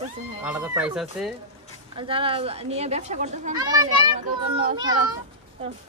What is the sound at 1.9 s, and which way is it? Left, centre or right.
Speech, centre.